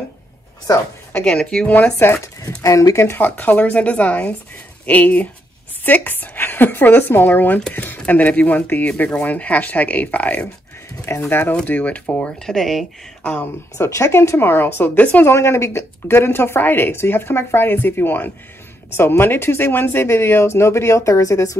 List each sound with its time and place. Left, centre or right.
1.1 s speech: centre
2.2 s speech: left
3.1 s speech: left
12.4 s speech: centre
13.7 s speech: left
15.3 s speech: left